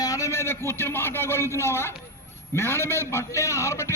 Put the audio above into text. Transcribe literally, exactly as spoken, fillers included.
మేడ మీద కూర్చుని మాట్లాడగలుగుతున్నావా? మేడ మీద బట్టలైనా ఆరబెట్ట.